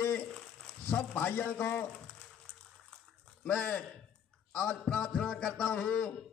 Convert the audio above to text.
सब भाइयों को मैं आज प्रार्थना करता हूँ।